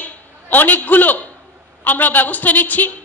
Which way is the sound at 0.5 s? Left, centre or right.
Left.